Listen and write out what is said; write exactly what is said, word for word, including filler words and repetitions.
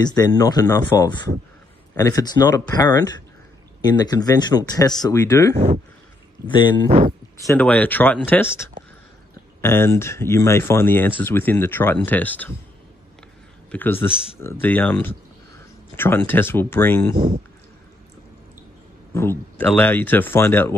Is there not enough of? And if it's not apparent in the conventional tests that we do, then send away a Triton test, and you may find the answers within the Triton test, because this the um, Triton test will bring will allow you to find out.